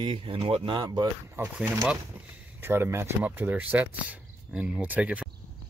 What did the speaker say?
And whatnot, but I'll clean them up, try to match them up to their sets, and we'll take it from.